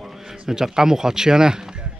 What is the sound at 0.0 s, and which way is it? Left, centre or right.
Speech, centre.